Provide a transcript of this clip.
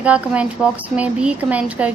Comment box में भी comment कर।